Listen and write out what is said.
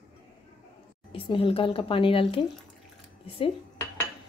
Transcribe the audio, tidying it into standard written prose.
इसमें हल्का हल्का पानी डाल के इसे।